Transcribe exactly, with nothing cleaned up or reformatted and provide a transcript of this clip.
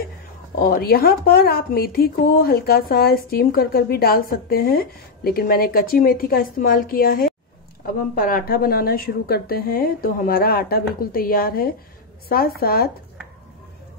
और यहाँ पर आप मेथी को हल्का सा स्टीम कर कर भी डाल सकते हैं, लेकिन मैंने कच्ची मेथी का इस्तेमाल किया है। अब हम पराठा बनाना शुरू करते हैं। तो हमारा आटा बिल्कुल तैयार है। साथ साथ।